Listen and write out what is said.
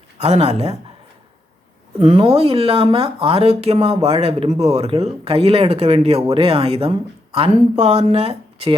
அதனால் நோய் இல்லாமல் ஆரோக்கியமாக வாழ விரும்புபவர்கள் கையில் எடுக்க வேண்டிய ஒரே ஆயுதம் அன்பான.